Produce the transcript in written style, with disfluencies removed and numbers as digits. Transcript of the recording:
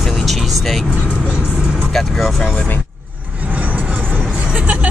Philly cheesesteak. Got the girlfriend with me.